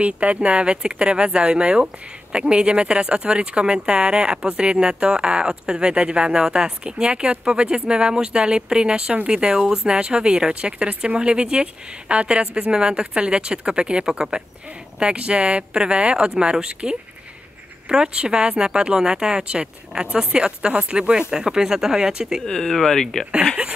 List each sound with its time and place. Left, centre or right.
0.0 s a woman's voice: right
22.4 s speech: centre